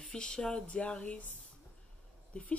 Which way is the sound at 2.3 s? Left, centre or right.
Left.